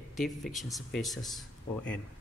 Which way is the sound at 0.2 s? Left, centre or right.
Centre.